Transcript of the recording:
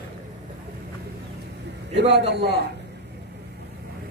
عباد الله.